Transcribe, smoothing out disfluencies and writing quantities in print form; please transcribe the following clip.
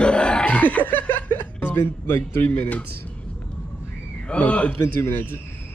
It's been like 3 minutes. No, it's been 2 minutes.